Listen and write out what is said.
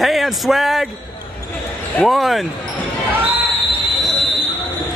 Hand swag. 1.